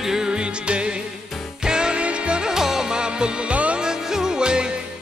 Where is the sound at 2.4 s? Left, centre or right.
Centre.